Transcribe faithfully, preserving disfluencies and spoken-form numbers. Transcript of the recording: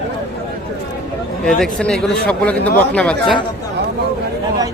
এই দেখছেন, এগুলো সবগুলো কিন্তু বকনা বাচ্চা।